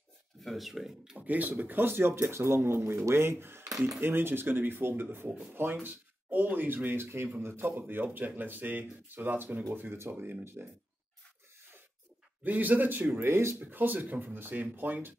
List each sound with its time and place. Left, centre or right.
0.4 s speech: centre
1.1 s speech: right
12.4 s speech: right
13.3 s speech: right
13.6 s speech: right